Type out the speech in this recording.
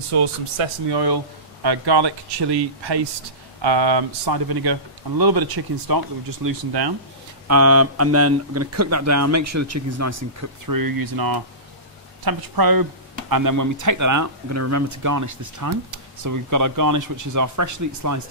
Sauce, some sesame oil, garlic chili paste, cider vinegar, and a little bit of chicken stock that we've just loosened down. And then I'm going to cook that down, make sure the chicken's nice and cooked through using our temperature probe. And then when we take that out, I'm going to remember to garnish this time. So we've got our garnish, which is our freshly sliced